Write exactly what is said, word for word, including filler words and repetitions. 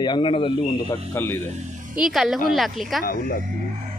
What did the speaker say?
ಈ ಅಂಗಣದಲ್ಲಿ ಒಂದು ಕಲ್ಲಿದೆ. ಈ ಕಲ್ಲು ಹುಲ್ಲು ಹಾಕ್ಲಿಕ್ಕ? ಹುಲ್ಲು ಹಾಕ್ತೀವಿ.